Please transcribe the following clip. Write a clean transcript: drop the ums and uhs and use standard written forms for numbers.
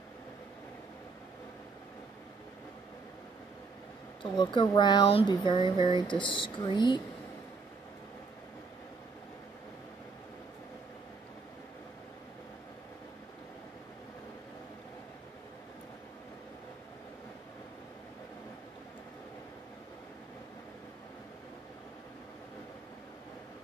To look around, be very, very discreet.